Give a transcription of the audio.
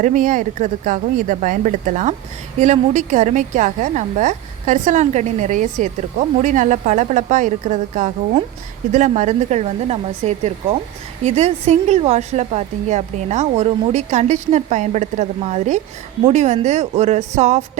கருமையாக இருக்கிறதுக்காகவும் இதை பயன்படுத்தலாம். இதில் முடி கருமைக்காக நம்ம கரிசலாங்கண்ணி நிறைய சேர்த்துருக்கோம். முடி நல்லா பளபளப்பாக இருக்கிறதுக்காகவும் இதில் மருந்துகள் வந்து நம்ம சேர்த்துருக்கோம். இது சிங்கிள் வாஷில் பார்த்தீங்க அப்படின்னா ஒரு முடி கண்டிஷ்னர் பயன்படுத்துகிறது மாதிரி முடி வந்து ஒரு சாஃப்ட்.